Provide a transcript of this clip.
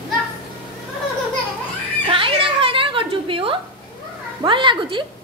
କାହିଁକି ତାକୁ ହଇରାଣ କରୁଛୁ ପିଉ? ଭଲ ଲାଗୁଛି।